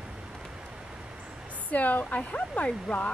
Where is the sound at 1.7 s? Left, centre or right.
Left.